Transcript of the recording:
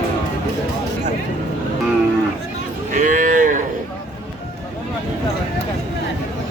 (no speech)